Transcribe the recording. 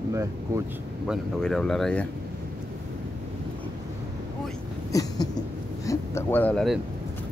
No escucho. Bueno, le voy a ir a hablar allá. Uy. Está aguada la arena.